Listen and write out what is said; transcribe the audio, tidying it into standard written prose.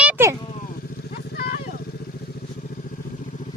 Не знаю.